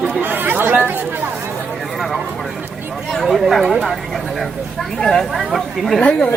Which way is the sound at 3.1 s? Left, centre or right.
Centre.